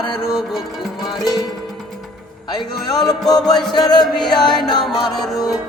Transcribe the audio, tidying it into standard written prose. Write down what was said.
রূপ কুমারী, I go অল্প বয়সের বিয়াইন আমার রূপ।